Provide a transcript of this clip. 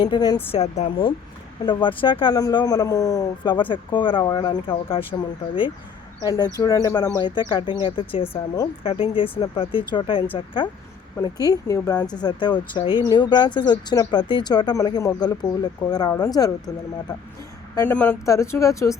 Maintenance చేద్దాము. And వర్షాకాలంలో మనము ఫ్లవర్స్ ఎక్కువగా రావడానికి అవకాశం ఉంటుంది. అండ్ చూడండి, మనం అయితే కటింగ్ అయితే చేసాము. కటింగ్ చేసిన ప్రతి చోట ఎంచక్క మనకి న్యూ బ్రాంచెస్ అయితే వచ్చాయి. న్యూ బ్రాంచెస్ వచ్చిన ప్రతి చోట మనకి మొగ్గలు పువ్వులు ఎక్కువగా రావడం జరుగుతుంది అనమాట. అండ్ మనం తరచుగా చూస్తే.